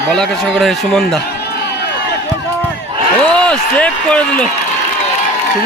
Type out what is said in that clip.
বলাকা সংগ্রহে সুমনদা, ও সেভ করে দিল।